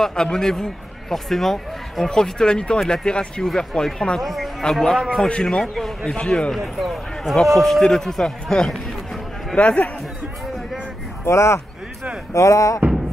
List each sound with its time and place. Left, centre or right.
0.0 s speech: centre
4.2 s a man's voice: centre
5.3 s a man's voice: centre
9.6 s a man's voice: left
11.2 s speech: left